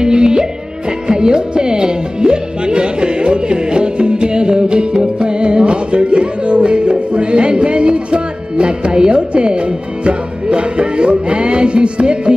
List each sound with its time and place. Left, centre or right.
0.0 s music: centre